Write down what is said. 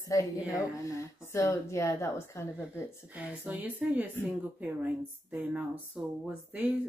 Say, you know. I know. Okay. So yeah, that was kind of a bit surprising. So you said you're single parents there now. So was they